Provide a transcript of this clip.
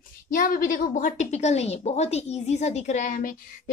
यहाँ पे भी देखो बहुत टिपिकल नहीं है, बहुत ही ईजी सा दिख रहा है हमें।